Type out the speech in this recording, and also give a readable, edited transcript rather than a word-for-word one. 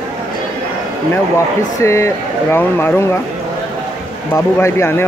मैं वापस से राउंड मारूंगा, बाबू भाई भी आने।